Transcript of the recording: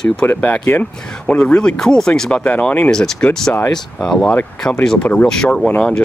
To put it back in. One of the really cool things about that awning is it's good size. A lot of companies will put a real short one on just